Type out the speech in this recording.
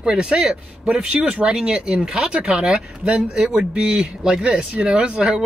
Way to say it. But if she was writing it in katakana, then it would be like this, you know? So it